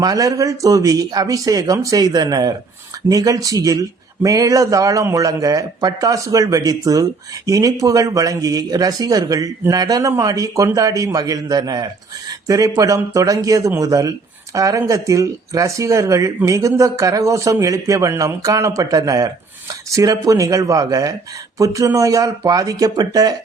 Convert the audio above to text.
மலர்கள் தூவி அபிஷேகம் செய்தனர். நிகழ்ச்சியில் மேளதாளம் முழங்க பட்டாசுகள் வெடித்து இனிப்புகள் வழங்கி ரசிகர்கள் நடனமாடி கொண்டாடி மகிழ்ந்தனர். திரைப்படம் தொடங்கியது முதல் அரங்கத்தில் ரசிகர்கள் மிகுந்த கரகோஷம் எழுப்பிய வண்ணம் காணப்பட்டனர். சிறப்பு நிகழ்வாக புற்றுநோயால் பாதிக்கப்பட்ட